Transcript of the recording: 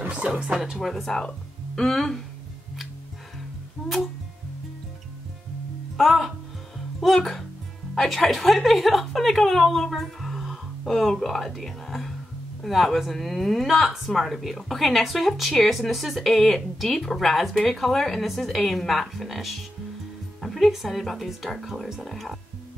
I'm so excited to wear this out. Oh, look, I tried wiping it off and I got it all over. Oh God, Deanna. That was not smart of you. Okay, next we have Cheers, and this is a deep raspberry color, and this is a matte finish. I'm pretty excited about these dark colors that I have.